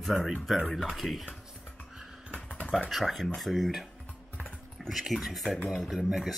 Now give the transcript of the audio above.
Very, very lucky. I'm backtracking my food, which keeps me fed well. Did a mega